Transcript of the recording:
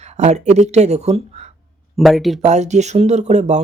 আর এদিকটায় দেখুন, বাড়িটির পাশ দিয়ে সুন্দর করে।